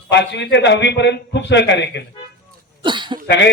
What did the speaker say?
पाचवी ते दहावी पर्यंत खूप सहकार्य केलं सगळे.